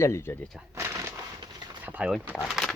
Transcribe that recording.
알려줘야 돼. 자, 봐요. 자.